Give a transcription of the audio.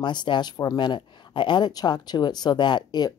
My stash for a minute. I added chalk to it so that it